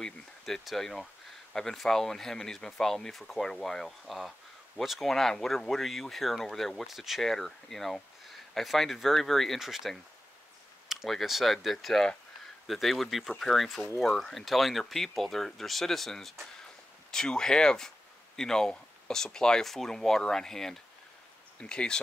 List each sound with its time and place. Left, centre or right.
0.7 s speech: centre
9.6 s speech: centre
11.1 s speech: centre
21.5 s speech: centre